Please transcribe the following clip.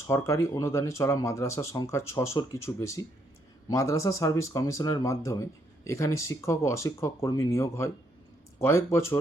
সরকারি অনুদানে চলা মাদ্রাসার সংখ্যা 600-র কিছু বেশি। মাদ্রাসা সার্ভিস কমিশনের মাধ্যমে এখানে শিক্ষক ও অশিক্ষক কর্মী নিয়োগ হয়। কয়েক বছর।